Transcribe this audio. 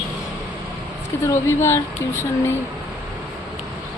আজকে তো রবিবার, টিউশন নেই।